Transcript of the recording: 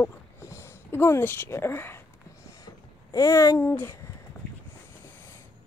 You go in this chair. And.